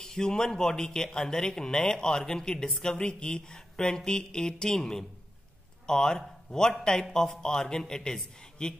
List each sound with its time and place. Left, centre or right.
0.0 s a man's voice: centre
7.1 s a man's voice: centre